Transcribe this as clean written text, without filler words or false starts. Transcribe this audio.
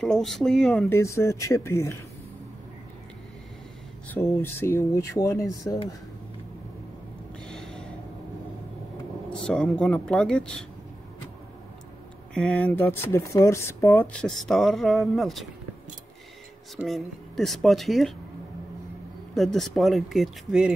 Closely on this chip here. So see which one is. So I'm gonna plug it, and that's the first spot to start melting. I mean this spot here, that the spot get very